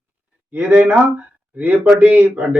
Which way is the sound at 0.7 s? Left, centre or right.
Right.